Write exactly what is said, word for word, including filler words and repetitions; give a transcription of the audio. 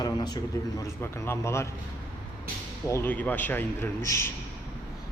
Tarafından söküldü bilmiyoruz. Bakın lambalar olduğu gibi aşağı indirilmiş.